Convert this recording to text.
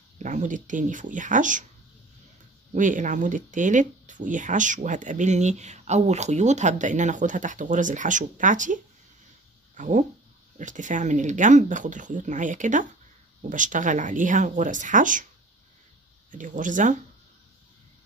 العمود التاني فوقيه حشو، والعمود التالت فوقيه حشو. وهتقابلني أول خيوط هبدأ ان أنا اخدها تحت غرز الحشو بتاعتي اهو، ارتفاع من الجنب، باخد الخيوط معايا كده وبشتغل عليها غرز حشو. ادي غرزة.